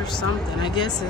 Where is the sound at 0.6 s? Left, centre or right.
Centre.